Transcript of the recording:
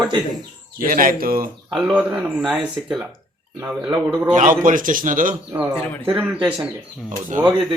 ಕೊಟ್ಟಿದ್ದೀನಿ. ಏನಾಯ್ತು? ಅಲ್ಲಿ ಹೋದ್ರೆ ನಮ್ಗೆ ನ್ಯಾಯ ಸಿಕ್ಕಿಲ್ಲ. ನಾವೆಲ್ಲ ಹುಡುಗರು. ಯಾವ ಪೊಲೀಸ್ ಸ್ಟೇಷನ್ ಅದು? ತಿರುಮಲ ಸ್ಟೇಷನ್ಗೆ ಹೋಗಿದ್ದೀವಿ.